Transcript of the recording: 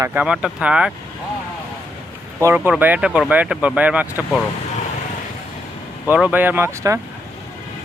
থাক, আমারটা থাক। পরো পরো, ভাইয়ারটা পরো, ভাইয়ারটা পরো, ভাইয়ার মাস্কটা পরো, পরো ভাইয়ার মাস্কটা।